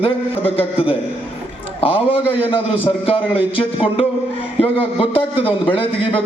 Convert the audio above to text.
ಮಾಡಬೇಕಾಗ್ತದೆ. ಆವಾಗ ಏನಾದರೂ ಸರ್ಕಾರಗಳು ಎಚ್ಚೆತ್ಕೊಂಡು ಇವಾಗ ಗೊತ್ತಾಗ್ತದೆ, ಒಂದು ಬೆಳೆ ತೆಗಿಬೇಕು.